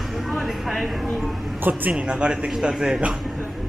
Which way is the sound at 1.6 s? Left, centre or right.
Right.